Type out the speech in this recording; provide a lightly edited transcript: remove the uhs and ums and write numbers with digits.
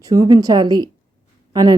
చూపించాలి అని.